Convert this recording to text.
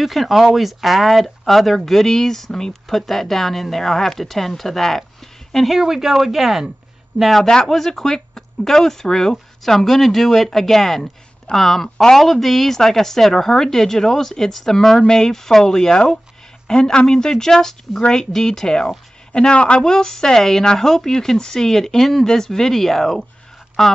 You can always add other goodies. Let me put that down in there. I'll have to tend to that. And here we go again. Now that was a quick go through, so I'm going to do it again. All of these, like I said, are her digitals. It's the Mermaid Folio. And I mean, they're just great detail. And now I will say, and I hope you can see it in this video,